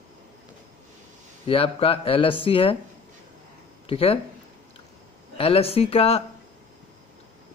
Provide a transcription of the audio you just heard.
ये आपका LSC है, ठीक है। LSC का।